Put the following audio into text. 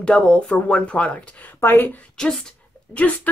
Double for one product by just the